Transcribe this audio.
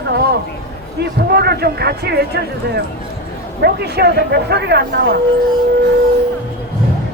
이 구호를 좀 같이 외쳐주세요. 목이 쉬어서 목소리가 안 나와.